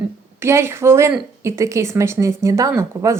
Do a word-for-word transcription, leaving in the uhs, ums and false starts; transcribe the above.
п'ять хвилин і такий смачний сніданок у вас.